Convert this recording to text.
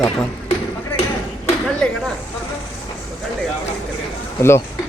अपन। Low.